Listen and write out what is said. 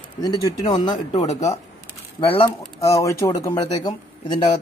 ഇതിന്റെ ചുറ്റിനും ഒന്ന് ഇട്ട് കൊടുക്കുക. വെള്ളം ഒഴിച്ചു കൊടുക്കുമ്പോഴത്തേക്കും ഇതിന്റെ അകത്ത്.